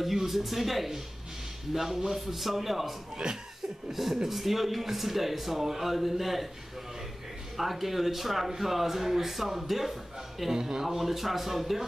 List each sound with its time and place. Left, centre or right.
0.0 s speech: centre
7.5 s speech: centre
10.5 s speech: centre
11.0 s speech: centre